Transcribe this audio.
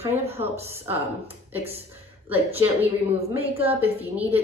Kind of helps like gently remove makeup if you need it.